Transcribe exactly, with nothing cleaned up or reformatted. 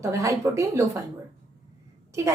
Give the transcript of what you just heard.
হবে, high protein, লো fibre. ঠিক আছে।